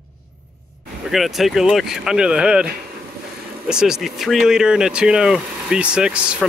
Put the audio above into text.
We're gonna take a look under the hood. This is the 3-liter Nettuno V6 from